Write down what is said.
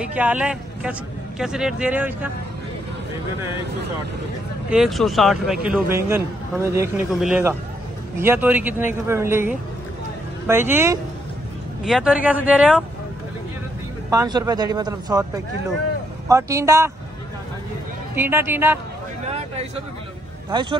क्या हाल है, कैसे कैसे रेट दे रहे हो इसका? बैंगन है 160 रुपये। 160 रुपये किलो बैंगन हमें देखने को मिलेगा। घिया तोरी कितने के रुपये मिलेगी भाई जी? घिया तोरी कैसे दे रहे हो? 500 रुपये धड़ी, मतलब 100 रुपये किलो। और टींडा टींडा टींडा 250 रुपये किलो। 250।